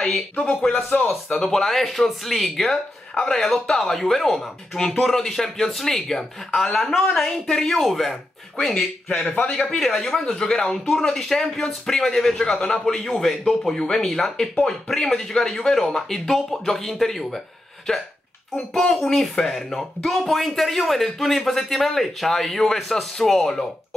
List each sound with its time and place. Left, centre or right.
0.4 s speech: centre
8.7 s speech: centre
19.0 s speech: centre